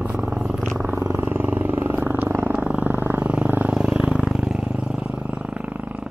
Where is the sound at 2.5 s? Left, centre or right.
Right.